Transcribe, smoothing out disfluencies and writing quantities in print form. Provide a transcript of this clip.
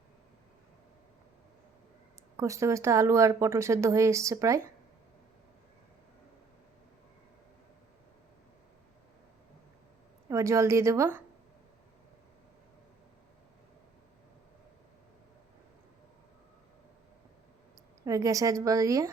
কষতে কষতে আলু আর পটল সেদ্ধ হয়ে এসছে প্রায়। এবার জল দিয়ে দেবো। এবার গ্যাসের আঁচ বাড়িয়ে।